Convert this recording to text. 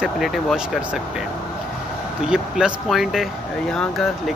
प्लेटें वॉश कर सकते हैं। तो ये प्लस पॉइंट है यहाँ का।